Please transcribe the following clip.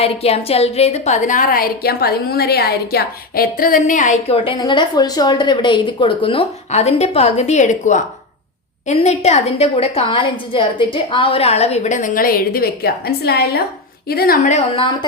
ആയിരിക്കാം, ചിലരുടേത് 16 ആയിരിക്കാം, 13.5 ആയിരിക്കാം. എത്ര തന്നെ ആയിക്കോട്ടെ, നിങ്ങളുടെ ഫുൾ ഷോൾഡർ ഇവിടെ എഴുതി കൊടുക്കുന്നു. അതിന്റെ പകുതി എടുക്കുക. എന്നിട്ട് അതിന്റെ കൂടെ 1/4 ഇഞ്ച് ചേർത്തിട്ട് ആ ഒരു അളവ് ഇവിടെ നിങ്ങൾ എഴുതി വെക്കുക. മനസ്സിലായല്ലോ? ഇത് നമ്മുടെ ഒന്നാമത്തെ.